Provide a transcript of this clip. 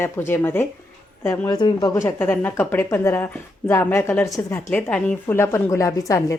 पूजेमध्ये. त्यामुळे तुम्ही बघू शकता, त्यांना कपडे पण जरा जांभळ्या कलरचेच घातलेत आणि फुलं पण गुलाबीच आणलेत.